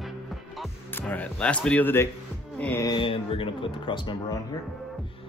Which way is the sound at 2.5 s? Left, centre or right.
Centre.